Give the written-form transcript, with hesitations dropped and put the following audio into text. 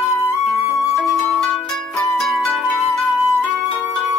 (no speech)